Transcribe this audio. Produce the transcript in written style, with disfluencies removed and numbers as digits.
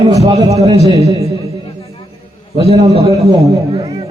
સ્વાગત કરે છે વજરામ ભગતનું.